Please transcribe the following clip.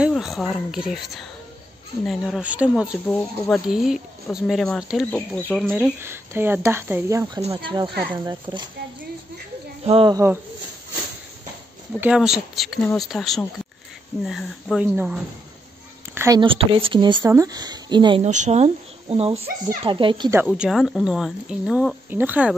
Ура хоҳарам гирифт. Ина инора шудем, ҳозир бобади оз мерем Артел, бо бозор мерем, та я 10-таи дига ҳам хеле материал харидан дар кора. Ҳо, ҳо. Буги ҳамаша чӣ кунем, ҳозир тахшон кунем. Инаҳа, бо иноҳан. Хай, инош турецкий нестана, ина иношан, унаус дутагае ки да уҷаан, уноан. Ино хай.